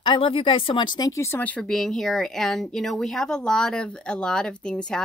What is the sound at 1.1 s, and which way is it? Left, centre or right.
Speech, left.